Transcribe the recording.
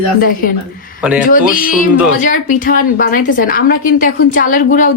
দেখেন, মানে যদি মজার পিঠা বানাইতে চান, আমরা কিন্তু এখন চালের গুঁড়াও।